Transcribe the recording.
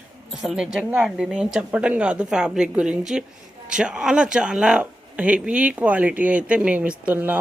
అసలు నిజంగా అండి, నేను చెప్పడం కాదు, ఫ్యాబ్రిక్ గురించి చాలా చాలా హెవీ క్వాలిటీ అయితే మేము ఇస్తున్నాం.